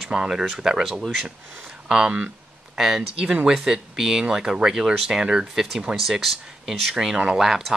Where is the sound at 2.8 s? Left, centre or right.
Centre.